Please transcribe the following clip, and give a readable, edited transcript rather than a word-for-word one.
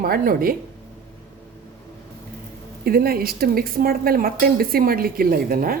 ಮಾಡಿ ನೋಡಿ. ಇದನ್ನು ಇಷ್ಟು ಮಿಕ್ಸ್ ಮಾಡಿದ್ಮೇಲೆ ಮತ್ತೇನು ಬಿಸಿ ಮಾಡಲಿಕ್ಕಿಲ್ಲ ಇದನ್ನು.